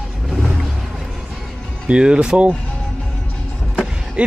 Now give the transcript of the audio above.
Beautiful. It